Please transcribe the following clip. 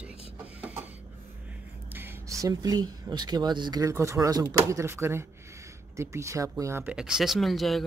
Simply उसके बाद इस ग्रिल को थोड़ा सा ऊपर की तरफ करें तो पीछे आपको यहाँ पे एक्सेस मिल जाएगा।